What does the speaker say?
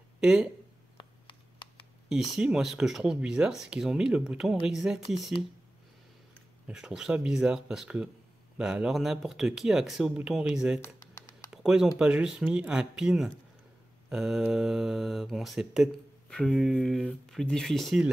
Et ici, moi, ce que je trouve bizarre, c'est qu'ils ont mis le bouton reset ici. Et je trouve ça bizarre parce que alors n'importe qui a accès au bouton reset. Pourquoi ils n'ont pas juste mis un pin? Bon, c'est peut-être plus difficile.